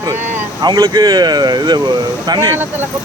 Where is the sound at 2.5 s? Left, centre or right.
Right.